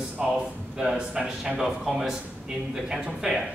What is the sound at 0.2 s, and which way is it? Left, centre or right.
A man's voice, centre.